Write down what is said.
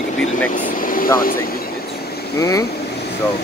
He could be the next Dante Yukich. Mm-hmm. So.